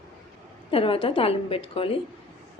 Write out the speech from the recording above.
తర్వాత తాలింపు పెట్టుకోవాలి.